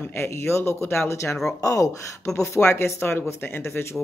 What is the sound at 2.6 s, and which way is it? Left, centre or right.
Speech, left.